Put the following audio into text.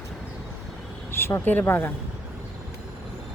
শখের বাগান।